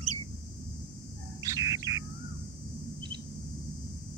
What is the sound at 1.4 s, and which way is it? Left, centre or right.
Bird, centre.